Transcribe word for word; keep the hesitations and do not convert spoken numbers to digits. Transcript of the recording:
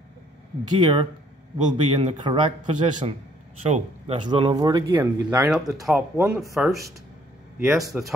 gear will be in the correct position. So let's run over it again. You line up the top one first. Yes, the top.